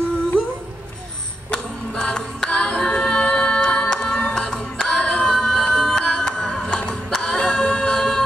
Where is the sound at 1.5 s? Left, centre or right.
Centre.